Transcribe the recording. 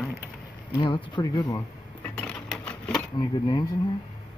Yeah, that's a pretty good one. Any good names in here?